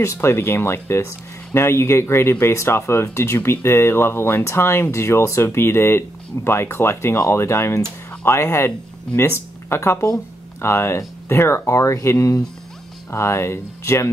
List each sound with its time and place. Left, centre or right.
0.0 s speech: left